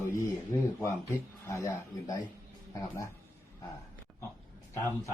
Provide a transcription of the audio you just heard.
โลยีหรือความผิดอาญาอื่นใดนะครับนะ ตาม